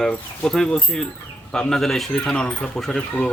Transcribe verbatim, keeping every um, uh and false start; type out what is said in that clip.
প্রথমে বলছি, পাবনা জেলা ঈশ্বরদী থানা অরণখোলা পশুহাটের পূর্ব।